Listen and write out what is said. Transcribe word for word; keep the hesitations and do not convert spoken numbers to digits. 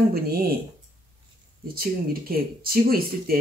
분이 지금 이렇게 지고 있을 때.